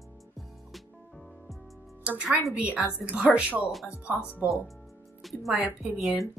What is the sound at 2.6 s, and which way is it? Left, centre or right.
A woman's voice, right.